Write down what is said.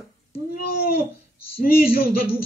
Ну, снизил до